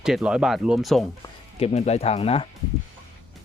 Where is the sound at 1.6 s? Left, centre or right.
Left.